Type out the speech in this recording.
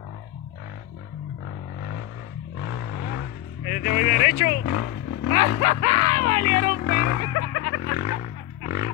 Te voy derecho. ¡Valieron verga!